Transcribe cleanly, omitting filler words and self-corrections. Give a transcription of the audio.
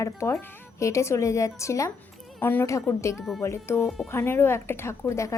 তারপর হেঁটে চলে যাচ্ছিলাম অন্য ঠাকুর দেখবো বলে। তো ওখানেরও একটা ঠাকুর দেখার।